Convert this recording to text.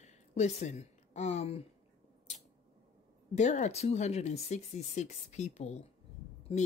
Listen, there are 266 people,